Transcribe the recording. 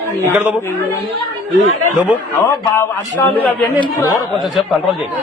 ఇక్కడ దొబ్బు దొబ్బు. నోరు కొంచెం సేపు కంట్రోల్ చేయి.